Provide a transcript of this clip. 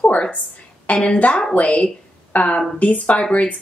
Supports, and in that way, these fibroids